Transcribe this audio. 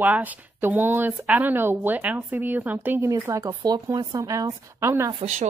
Wash, the ones, I don't know what ounce it is. I'm thinking it's like a 4 point some ounce. I'm not for sure.